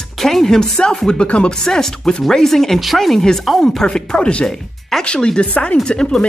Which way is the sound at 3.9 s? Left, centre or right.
Left.